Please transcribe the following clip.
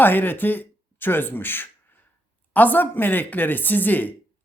Ahireti çözmüş. Azap melekleri sizi